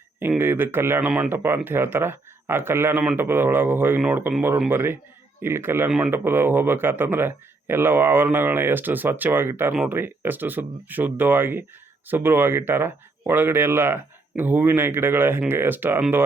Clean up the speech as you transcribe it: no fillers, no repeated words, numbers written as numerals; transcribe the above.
ಹಿಂಗೆ ಇದು ಕಲ್ಯಾಣ ಮಂಟಪ ಅಂತ ಹೇಳ್ತಾರೆ. ಆ ಕಲ್ಯಾಣ ಮಂಟಪದ ಒಳಗೆ ಹೋಗಿ ನೋಡ್ಕೊಂಡು ಬರೋಣ ಬರ್ರಿ. ಇಲ್ಲಿ ಕಲ್ಯಾಣ ಮಂಟಪದ ಹೋಗ್ಬೇಕಾತಂದ್ರೆ ಎಲ್ಲ ಆವರಣಗಳನ್ನ ಎಷ್ಟು ಸ್ವಚ್ಛವಾಗಿ ಇಟ್ಟಾರ ನೋಡ್ರಿ, ಎಷ್ಟು ಶುದ್ಧವಾಗಿ ಶುಭ್ರವಾಗಿ ಇಟ್ಟಾರ. ಒಳಗಡೆ ಎಲ್ಲ ಹೂವಿನ ಗಿಡಗಳ ಹೆಂಗೆ ಎಷ್ಟು ಅಂದವಾಗಿ.